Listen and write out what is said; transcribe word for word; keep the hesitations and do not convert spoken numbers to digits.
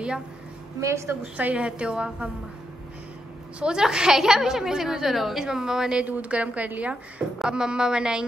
लिया। मेरे से तो गुस्सा ही रहते हो आप मम्मा, सोच रखा है क्या हमेशा मेरे से गुस्सा रहो। इस मम्मा ने दूध गर्म कर लिया, अब मम्मा बनाएंगे।